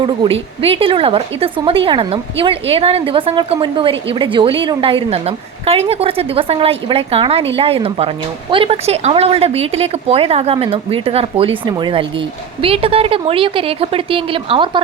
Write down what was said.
കൂടി വീട്ടിലുള്ളവർ ഇത് സുമതിയാണെന്നും ഇവൾ ഏതാനും ദിവസങ്ങൾക്ക് മുൻപ് വരെ ഇവിടെ ജോലിയിലുണ്ടായിരുന്നെന്നും കഴിഞ്ഞ കുറച്ച് ദിവസങ്ങളായി ഇവളെ കാണാനില്ല എന്നും പറഞ്ഞു. ഒരുപക്ഷെ അവൾ അവളുടെ വീട്ടിലേക്ക് പോയതാകാമെന്നും വീട്ടുകാർ പോലീസിന് മൊഴി നൽകി. വീട്ടുകാരുടെ മൊഴിയൊക്കെ രേഖപ്പെടുത്തിയെങ്കിലും അവർ